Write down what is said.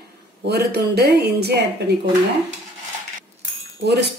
ஒரு துண்டு இஞ்சி ஆட் பண்ணிக்கோங்க. ஒரு